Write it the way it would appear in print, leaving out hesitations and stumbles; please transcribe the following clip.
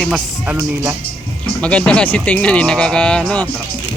Mas ano nila. Maganda kasi tingnan eh, nakaka ano.